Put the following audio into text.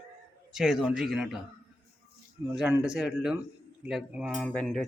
ചെയ്തുകൊണ്ടിരിക്കണം കേട്ടോ. നമ്മൾ രണ്ട് സൈഡിലും ബെൻഡ്.